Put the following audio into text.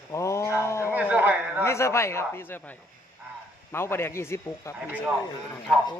อ๋อ มีเซอร์ไพรส์แน่นอน มีเซอร์ไพรส์ครับ มีเซอร์ไพรส์ เหมาปลาแดก 20 ปุกครับ ให้พี่น้อง มีเซอร์ไพรส์ โอ